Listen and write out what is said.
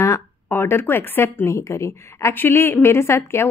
Order को accept नहीं करी। एक्चुअली मेरे साथ क्या